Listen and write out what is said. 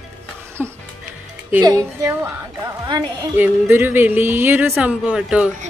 എന്തൊരു വലിയൊരു സംഭവം കേട്ടോ.